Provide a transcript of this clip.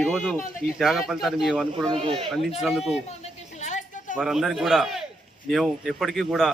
ఈరోజు ఈ త్యాగ ఫలితాన్ని మేము అనుకున్నందుకు అందించినందుకు వారందరికీ కూడా మేము ఎప్పటికీ కూడా.